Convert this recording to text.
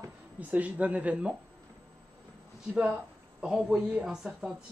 Il s'agit d'un événement qui va renvoyer un certain type.